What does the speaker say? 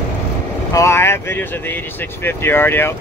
Oh, I have videos of the 8650 already out.